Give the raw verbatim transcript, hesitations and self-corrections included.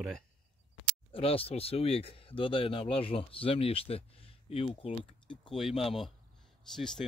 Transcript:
Rastvor se uvijek dodaje na vlažno zemljište i ukoliko imamo sistem.